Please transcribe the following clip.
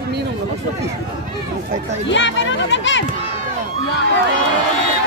Iya, minum, minum.